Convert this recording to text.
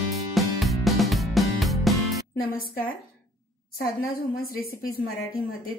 नमस्कार, साधना women's recipes मराठीमध्ये.